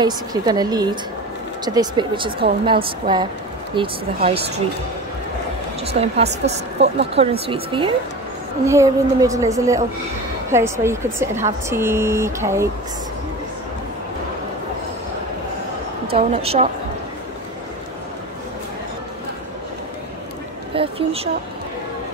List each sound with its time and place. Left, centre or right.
0.0 s a woman's voice: centre
5.9 s a woman's voice: centre
16.1 s a woman's voice: centre
20.7 s a sound: centre